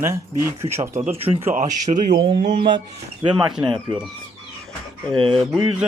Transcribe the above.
Bir 2-3 haftadır. Çünkü aşırı yoğunluğum var ve makine yapıyorum. Bu yüzden.